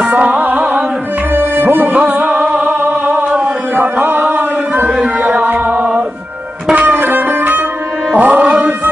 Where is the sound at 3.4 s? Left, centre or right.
Right.